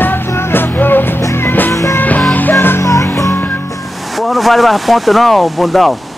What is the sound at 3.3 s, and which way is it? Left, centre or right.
Music, left.